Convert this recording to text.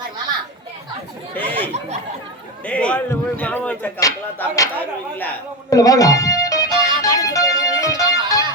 மாமா. டேய் டேய், நிலவு வச்ச கப்பெல்லாம் தருவீங்களா? வாங்க.